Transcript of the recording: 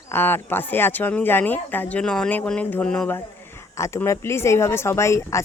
আর পাশে আছো আমি জানি, তার জন্য অনেক অনেক ধন্যবাদ। আর তোমরা প্লিজ এইভাবে সবাই।